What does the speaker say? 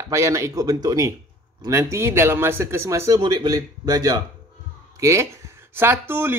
Tak payah nak ikut bentuk ni. Nanti dalam masa ke semasa murid boleh belajar. Okey. 1,